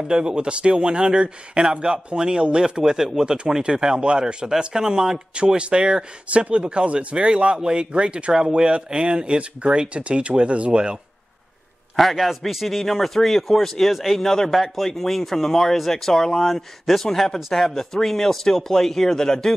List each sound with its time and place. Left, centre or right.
0.1 s speech: right
5.3 s speech: right
6.2 s speech: right
12.0 s a man's voice: centre
13.9 s a man's voice: centre
14.2 s speech: centre
14.5 s a man's voice: centre